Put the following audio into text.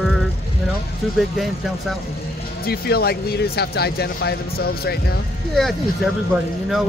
You know, two big games down south. Do you feel like leaders have to identify themselves right now? Yeah, I think it's everybody. You know,